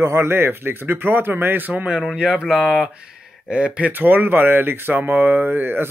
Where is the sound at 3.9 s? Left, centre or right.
Right.